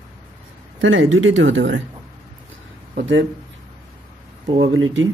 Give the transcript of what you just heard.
তাই না? এই দুইটাই তো হতে পারে। অতএব প্রবাবিলিটি।